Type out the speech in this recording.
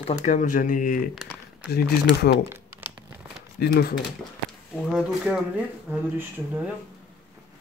Total كامل جاني 19 اورو، 19 اورو. وهادو كاملين، هادو اللي شفتو هنايا.